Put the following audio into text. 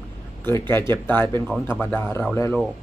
เกิดแก่เจ็บตายเป็นของธรรมดาเราและโลก